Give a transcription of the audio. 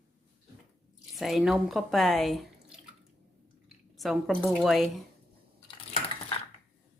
ใส่นมเข้าไป สองกระบวย